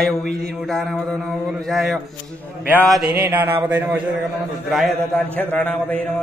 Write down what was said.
विधिनुटानामतो नमो व्याधिने नानापतये नमो रुद्राय तथा क्षेत्राणामतये नमो।